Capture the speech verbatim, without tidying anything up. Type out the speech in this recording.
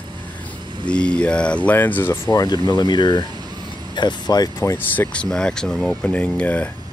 The uh, lens is a four hundred millimeter f five point six maximum opening uh,